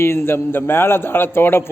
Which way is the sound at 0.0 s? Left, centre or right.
Left.